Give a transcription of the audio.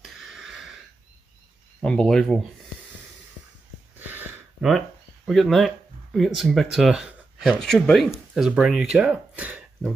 Unbelievable. All right, we're getting that. We get this thing back to how it should be as a brand new car. And then we'll